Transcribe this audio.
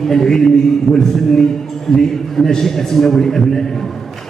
العلمي والفني لناشئتنا ولأبنائنا.